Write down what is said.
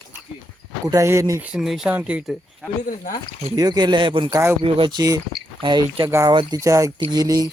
कुठं आहे निशाण ठेवतं. व्हिडिओ केलाय पण काय उपयोगाची? हिच्या गावात तिच्या ती गेली.